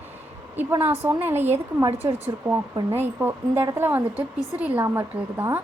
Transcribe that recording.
இப்போ நான் சொன்னேன்ல எதுக்கு மடிச்சு அடிச்சிருக்கோம் அப்படின்னு. இப்போது இந்த இடத்துல வந்துட்டு பிசுறு இல்லாமல் இருக்கிறதுக்கு தான்.